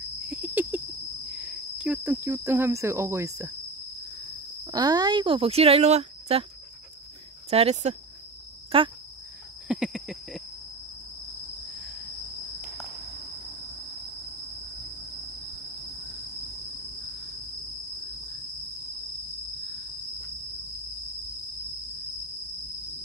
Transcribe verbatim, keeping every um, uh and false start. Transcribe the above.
끼우뚱 끼우뚱 하면서 오고 있어. 아이고, 복실아 일로 와. 자, 잘했어. 가.